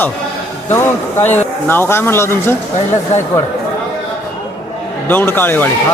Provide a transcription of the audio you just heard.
दौंड काळे. नाव काय म्हणलं तुमचं? कैलास गायकवाड. दौंड काळेवाडी.